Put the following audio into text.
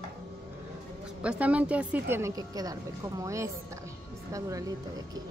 Supuestamente así tienen que quedar, ve, como esta, ve, esta duralita de aquí.